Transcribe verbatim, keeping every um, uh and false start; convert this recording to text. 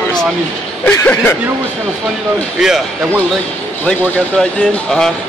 No, I mean, you know what's kind of funny though? Yeah. That one leg leg workout that I did. Uh huh.